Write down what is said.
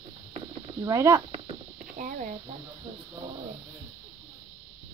Be right up. Sarah, that's so scary.